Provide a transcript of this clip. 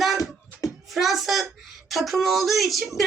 Fransa takımı olduğu için.